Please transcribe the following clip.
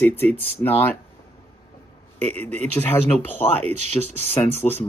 It's not, it just has no plot. It's just senseless